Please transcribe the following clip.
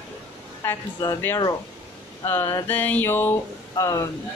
Back the zero. Then you.